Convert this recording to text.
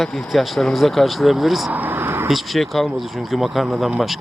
İhtiyaçlarımızı da karşılayabiliriz. Hiçbir şey kalmadı çünkü makarnadan başka.